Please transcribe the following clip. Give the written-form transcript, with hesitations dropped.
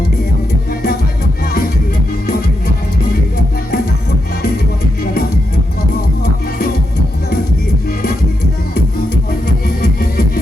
แก้วแต่ว่ายกลางเรือมาเป็นหางเรือแต่นักคนตำรวจระดับ ก็สูงเกินขีดนักวิชา